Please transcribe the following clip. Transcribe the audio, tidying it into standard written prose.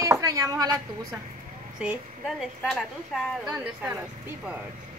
Extrañamos a la Tusa. Sí. ¿Dónde está la Tusa? ¿Dónde están los people?